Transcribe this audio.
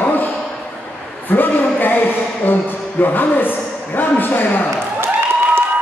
Florian Geich und Johannes Rabensteiner.